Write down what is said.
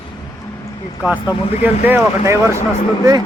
కాస్త ముందుకెళ్తే ఒక డైవర్షన్ వస్తుంది.